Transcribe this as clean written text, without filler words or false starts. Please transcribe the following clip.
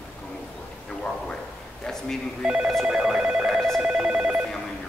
Go move forward. They walk away. That's meet and greet. That's the way I like to practice it. Do it with your family and your